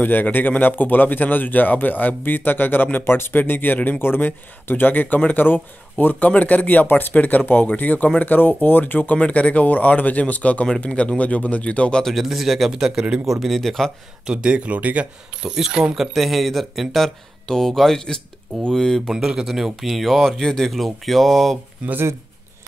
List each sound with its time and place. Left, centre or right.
0.0 s speech: left
12.0 s speech: centre
14.2 s speech: centre
15.4 s speech: centre
19.1 s speech: centre
21.8 s speech: right